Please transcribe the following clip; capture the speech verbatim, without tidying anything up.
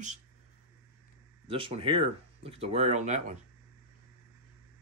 This one here, look at the wear on that one.